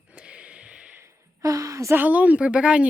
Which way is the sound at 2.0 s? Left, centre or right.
Right.